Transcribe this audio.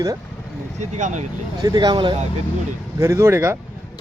इथं? शेती कामाला घेतली. शेती कामाला. घरी जोडी. घरी जोड आहे का?